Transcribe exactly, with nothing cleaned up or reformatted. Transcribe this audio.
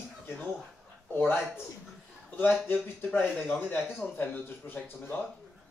Ikke noe ålreit. Og du veit, det å bytte bleie den gangen, det er ikke sånn femminuttersprosjekt som i dag.